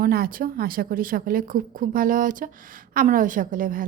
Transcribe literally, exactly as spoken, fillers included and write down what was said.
কেমন আছো? আশা করি সকলে খুব খুব ভালো আছো। আমরাও সকলে ভালো।